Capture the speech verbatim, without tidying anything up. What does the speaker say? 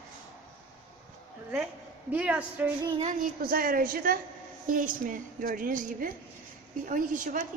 Ve bir asteroide inen ilk uzay aracı da yine ismi gördüğünüz gibi on iki Şubat.